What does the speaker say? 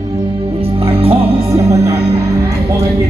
กูจะตัดคอมึงเสียประจานบอกให้เป็น